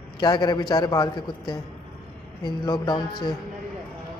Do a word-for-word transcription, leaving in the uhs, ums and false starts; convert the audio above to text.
क्या करें बेचारे बाहर के कुत्ते हैं इन लॉकडाउन से।